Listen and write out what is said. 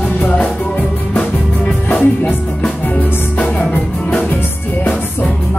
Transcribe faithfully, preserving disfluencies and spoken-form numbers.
Вагон. Я спотыкаюсь на ровном месте, сон.